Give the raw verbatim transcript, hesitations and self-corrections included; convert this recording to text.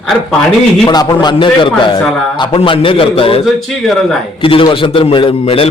अरे, पाणी ही पण आपण मान्य प्रत्येक करताय. माणसाला आपण मान्य ही करताय. रोजची गरज आहे. की दीड वर्षानंतर मिळे- मिळेल.